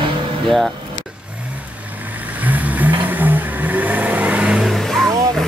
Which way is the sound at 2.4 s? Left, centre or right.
Right.